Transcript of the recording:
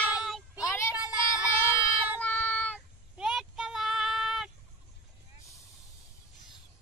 Orange colour, red colour.